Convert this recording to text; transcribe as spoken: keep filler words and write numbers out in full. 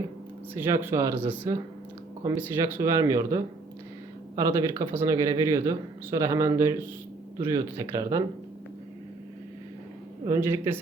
Sıcak su arızası. Kombi sıcak su vermiyordu. Arada bir kafasına göre veriyordu. Sonra hemen duruyordu tekrardan. Öncelikle.